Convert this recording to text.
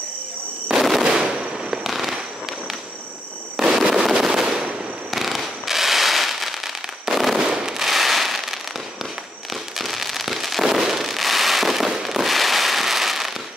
(no speech)